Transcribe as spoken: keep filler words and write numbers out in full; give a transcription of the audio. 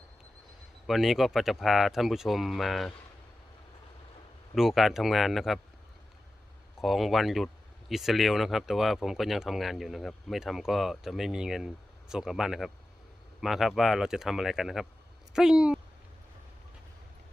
วันนี้ก็จะพาท่านผู้ชมมา ดูการทำงานนะครับ ของวันหยุดอิสราเอลนะครับ แต่ว่าผมก็ยังทำงานอยู่นะครับ ไม่ทำก็จะไม่มีเงินส่งกลับบ้านนะครับ มาครับว่าเราจะทำอะไรกันนะครับฟริ้ง